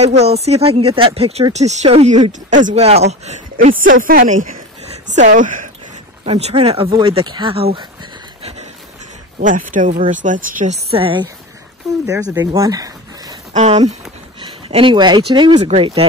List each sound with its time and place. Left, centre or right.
0.0 s speech: right
8.4 s a sound: right
9.7 s speech: right; by 13.4 s centre
13.5 s speech: right